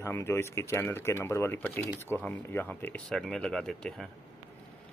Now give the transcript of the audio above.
हम जो इसकी चैनल के नंबर वाली पट्टी है इसको हम यहाँ पे इस साइड में लगा देते हैं।